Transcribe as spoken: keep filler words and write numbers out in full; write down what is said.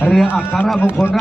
เรืออัครมงคล